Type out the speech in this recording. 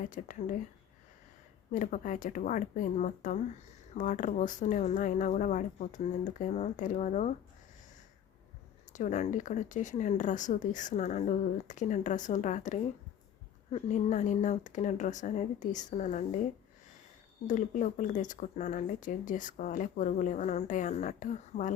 చెట్టు అండి, మిరపకాయ చెట్టు వాడిపోయింది మొత్తం. వాటర్ పోస్తూనే ఉన్నా అయినా కూడా వాడిపోతుంది, ఎందుకేమో తెలియదు. చూడండి ఇక్కడ వచ్చేసి నేను డ్రెస్సు తీస్తున్నానండి. ఉతికిన డ్రెస్సు రాత్రి నిన్న ఉతికిన డ్రెస్ అనేది తీస్తున్నానండి. దులిపి లోపలికి తెచ్చుకుంటున్నానండి. చెక్ చేసుకోవాలి పురుగులు ఏమైనా ఉంటాయి అన్నట్టు.